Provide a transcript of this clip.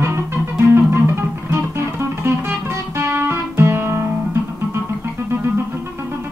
(no speech)